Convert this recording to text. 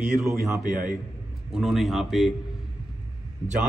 वीर लोग यहाँ पे आए, उन्होंने यहाँ पे जान।